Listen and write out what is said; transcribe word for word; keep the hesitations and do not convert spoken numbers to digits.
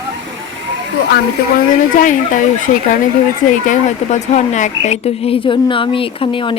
তো আমি তো কোনোদিনও যাইনি, তাই সেই কারণে ভেবেছি এইটাই হয়তো বা ঝর্ণা একটাই। তো সেই জন্য আমি এখানে অনেক।